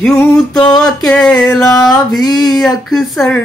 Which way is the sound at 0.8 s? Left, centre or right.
Centre.